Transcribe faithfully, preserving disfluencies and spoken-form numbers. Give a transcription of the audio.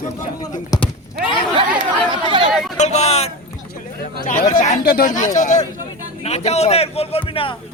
টাইমটা ধরবি। ওদের গোল করবি না।